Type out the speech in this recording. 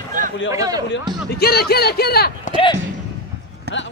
Julio, Julio. ¡Izquierda, izquierda, izquierda!